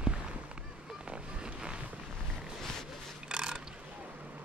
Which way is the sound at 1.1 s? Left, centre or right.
Right.